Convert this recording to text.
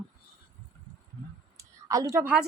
আলুটা ভাজ।